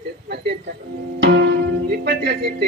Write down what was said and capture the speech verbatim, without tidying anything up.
ಮತ್ತೆ ಎಂತ? ಇಪ್ಪತ್ತು.